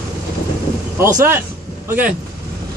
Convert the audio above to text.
All set? Okay.